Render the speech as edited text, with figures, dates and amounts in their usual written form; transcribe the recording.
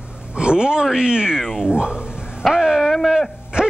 Who are you? I'm